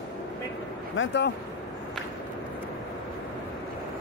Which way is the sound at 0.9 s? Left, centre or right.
Left.